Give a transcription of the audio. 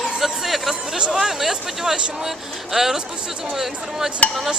За це якраз переживаю. Ну, я сподіваюся, що ми розповсюдимо інформацію про наш.